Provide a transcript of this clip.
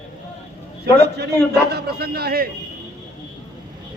क्षणोक्षणी युद्धाचा प्रसंग आहे.